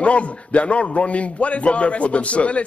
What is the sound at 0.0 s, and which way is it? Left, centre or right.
Speech, left.